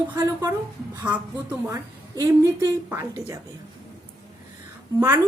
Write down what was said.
ভালো করো, ভাগ্য তোমার এমনিতেই পাল্টে যাবে। মানুষ।